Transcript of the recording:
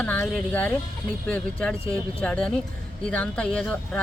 నాగిరెడ్డి గారే నిప్పేపించాడు చేయించాడు అని ఇదంతా ఏదో.